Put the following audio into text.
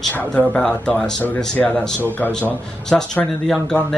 Chat with her about her diet, so we're going to see how that sort of goes on. So that's training the young gun.